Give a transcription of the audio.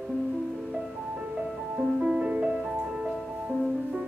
(no speech)